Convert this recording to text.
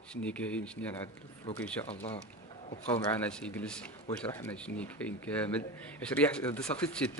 شني كاين، شني غنعدلو vlog ان شاء الله. وبقاو معنا شي يجلس ويشرح لنا شني كاين كامل. اش ريح سقسيت شي.